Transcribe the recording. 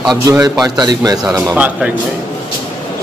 अब जो है 5 तारीख में है सारा मामला। 5 तारीख में।